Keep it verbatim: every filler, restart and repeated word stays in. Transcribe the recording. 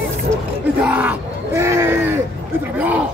إيه ده؟ إيه؟ اضرب يا.